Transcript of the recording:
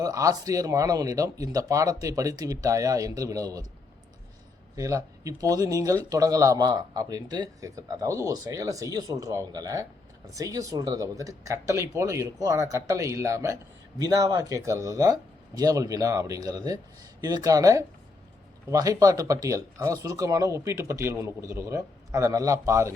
ஆசிரியர் மாணவனிடம் இந்த பாடத்தை படித்து விட்டாயா என்று வினவுவது. சரிங்களா? இப்போது நீங்கள் தொடங்கலாமா அப்படின்ட்டு கேட்குறது. அதாவது ஒரு செயலை செய்ய சொல்கிறோம் அவங்கள, அதை செய்ய சொல்கிறத வந்துட்டு கட்டளை போல் இருக்கும். ஆனால் கட்டளை இல்லாமல் வினாவாக கேட்கறது தான் ஏவல் வினா அப்படிங்கிறது. இதுக்கான வகைப்பாட்டு பட்டியல், அதாவது சுருக்கமான ஒப்பீட்டு பட்டியல் ஒன்று கொடுத்துருக்குறோம். அதை நல்லா பாருங்கள்.